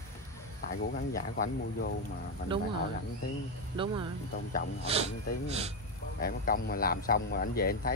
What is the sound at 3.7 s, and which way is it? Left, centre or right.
Speech, centre.